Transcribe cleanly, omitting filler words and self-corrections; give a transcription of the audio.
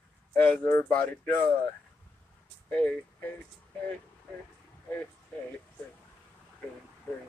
How's everybody doing? Hey, hey, hey, hey, hey, hey, hey, hey, hey.